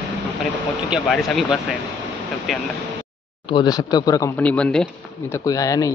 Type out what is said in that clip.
Company तो पहुँच चुकी है, बारिश अभी बस है, चलते हैं अंदर। तो देख सकते हो पूरा कंपनी बंद है, अभी तक कोई आया नहीं।